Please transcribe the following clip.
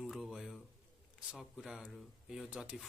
Neuro भयो, सब कुराहरू यो जति।